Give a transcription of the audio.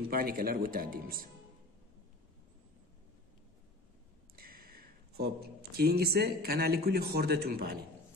Timpanikalar o'tadi deymiz. Xo'p, keyingisi canaliculi chorda tympani.